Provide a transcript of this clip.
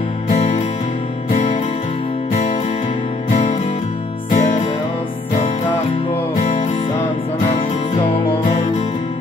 Sedeo sam tako, sam za našim stolom.